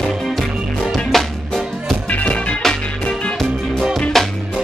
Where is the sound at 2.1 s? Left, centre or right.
Left.